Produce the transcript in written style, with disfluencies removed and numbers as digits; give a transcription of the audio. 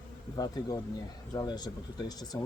2 tygodnie, zależy, bo tutaj jeszcze są.